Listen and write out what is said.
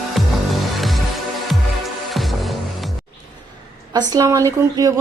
আসসালামু আলাইকুম প্রিয়।